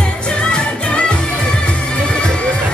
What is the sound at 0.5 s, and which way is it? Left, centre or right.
Music, left.